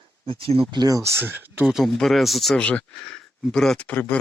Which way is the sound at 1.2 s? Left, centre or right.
Right.